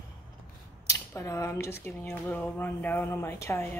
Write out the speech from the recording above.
But I'm just giving you a little rundown on my kayak.